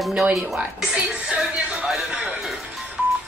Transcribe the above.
I have no idea why. I don't know.